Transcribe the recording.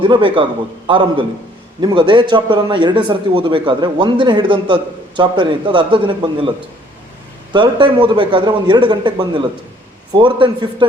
ದಿನ ಬೇಕಾಗ್ಬೋದು ಆರಂಭದಲ್ಲಿ. ನಿಮ್ಗೆ ಅದೇ ಚಾಪ್ಟರನ್ನು ಎರಡನೇ ಸರ್ತಿ ಓದಬೇಕಾದ್ರೆ ಒಂದಿನ ಹಿಡಿದಂಥ ಚಾಪ್ಟರ್ ಏನಿತ್ತು, ಅದು ಅರ್ಧ ದಿನಕ್ಕೆ ಬಂದು ನಿಲ್ಲತ್ತೆ. ಥರ್ಡ್ ಟೈಮ್ ಓದಬೇಕಾದ್ರೆ ಒಂದು 2 ಗಂಟೆಗೆ ಬಂದು ನಿಲ್ಲತ್ತೆ. Fourth and fifth time.